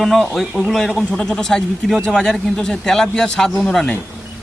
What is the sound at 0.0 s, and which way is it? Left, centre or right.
Speech, centre.